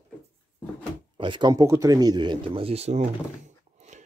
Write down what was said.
Vai ficar um pouco tremido, gente, mas isso não.